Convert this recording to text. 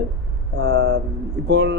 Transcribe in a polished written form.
ഇപ്പോൾ.